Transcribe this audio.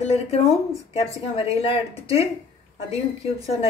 இதில் இருக்கிறோம் கேப்சிகம் விரையெல்லாம் எடுத்துகிட்டு அதையும் க்யூப்ஸாக.